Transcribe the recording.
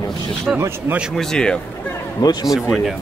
Ночь музеев. Ночь музеев. Сегодня.